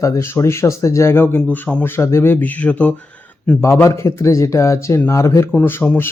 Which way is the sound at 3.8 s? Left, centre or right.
Left.